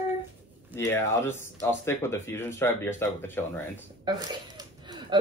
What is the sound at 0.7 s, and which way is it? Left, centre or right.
Speech, centre.